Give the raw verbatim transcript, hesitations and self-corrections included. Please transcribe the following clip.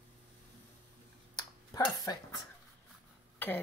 Perfect. Okay.